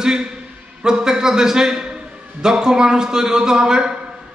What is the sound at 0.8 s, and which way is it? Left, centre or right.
Mantra, centre.